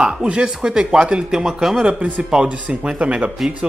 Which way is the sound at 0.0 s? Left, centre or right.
Centre.